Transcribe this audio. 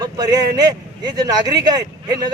मग पर्यायाने हे जे नागरिक आहेत हे नगर.